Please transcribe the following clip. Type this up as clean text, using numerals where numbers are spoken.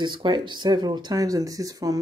This quite several times, and this is from